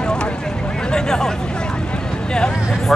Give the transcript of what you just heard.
I know. Yeah.